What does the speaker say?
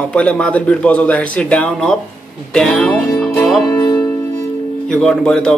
पहिला मादल बिट बजाउँदाखेरि चाहिँ down up down up यो गर्नु पऱ्यो।